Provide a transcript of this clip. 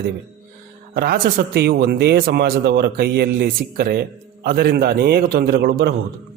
ರಾಜಸತ್ತೆಯು ಒಂದೇ ಸಮಾಜದವರ ಕೈಯಲ್ಲಿ ಸಿಕ್ಕರೆ ಅದರಿಂದ ಅನೇಕ ತೊಂದರೆಗಳು ಬರಬಹುದು.